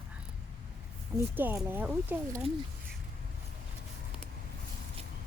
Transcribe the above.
อันนี้แก่แล้ว อุ้ยเจออีกแล้วนี่